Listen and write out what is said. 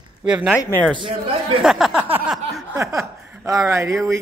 We have nightmares. We have nightmares. All right, here we